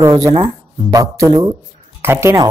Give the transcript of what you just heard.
రోజున భక్తులు కఠిన.